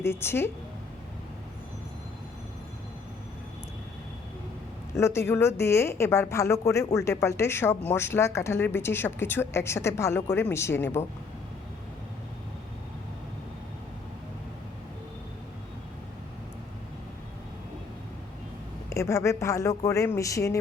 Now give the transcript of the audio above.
দিচ্ছি। লতিগুলো দিয়ে এবার ভালো করে উল্টে পাল্টে সব মশলা, কাঁঠালের বিচি সব কিছু একসাথে ভালো করে মিশিয়ে নেব। এভাবে ভালো করে মিশিয়ে।